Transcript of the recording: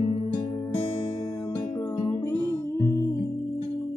Am I growing?